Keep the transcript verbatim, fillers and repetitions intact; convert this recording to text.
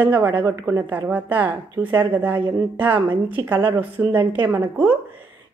విధంగా వడగొట్టుకున్న తర్వాత చూశారు కదా ఎంత మంచి కలర్ వస్తుందంటే మనకు.